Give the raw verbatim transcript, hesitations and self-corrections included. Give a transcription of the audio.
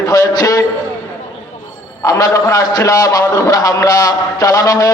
হয়েছি। আমরা যখন আসছিলাম, আমাদের উপরে হামলা চালানো হয়েছে।